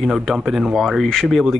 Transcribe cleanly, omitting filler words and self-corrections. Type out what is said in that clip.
dump it in water. You should be able to